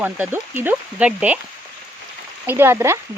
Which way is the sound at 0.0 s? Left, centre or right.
Centre.